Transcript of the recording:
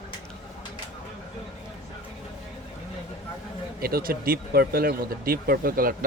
এটা হচ্ছে ডিপ পার্পেলের মধ্যে, ডিপ পার্পল কালারটা।